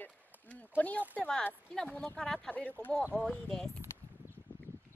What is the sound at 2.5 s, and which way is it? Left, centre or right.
Speech, left.